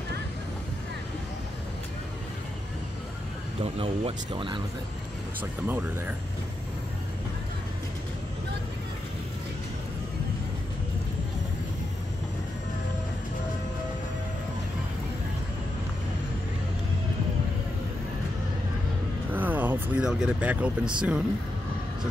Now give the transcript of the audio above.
Don't know what's going on with it. Looks like the motor there. Oh, hopefully they'll get it back open soon.